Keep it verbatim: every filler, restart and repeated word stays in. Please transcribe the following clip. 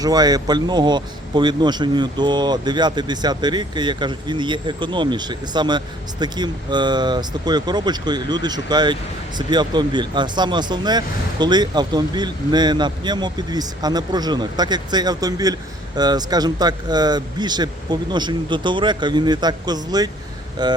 Споживає пального по відношенню до дев'ятий-десятий рік, як кажуть, він є економніший. І саме з таким, е, з такою коробочкою люди шукають собі автомобіль. А саме основне, коли автомобіль не на пневмопідвісі, а на пружинах. Так як цей автомобіль, е, скажімо так, е, більше по відношенню до Туарега, він не так козлить. Е,